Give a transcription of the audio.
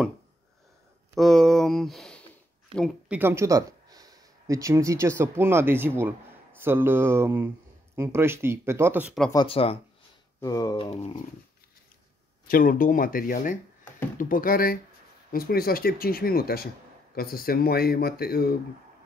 E un pic cam ciudat. Deci îmi zice să pun adezivul, să-l împrăștii pe toată suprafața celor două materiale, după care îmi spune să aștept 5 minute așa, ca să se înmoaie.